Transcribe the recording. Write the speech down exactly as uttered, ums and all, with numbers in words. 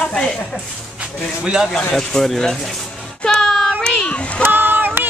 We love y'all. That's funny, man. Corey! Corey!